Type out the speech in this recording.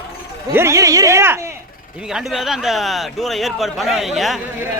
இரு இரு இரு இரு. இவங்க ரெண்டு பேர் தான் இந்த டூரை ஏற்பாடு பண்ணுவாங்க.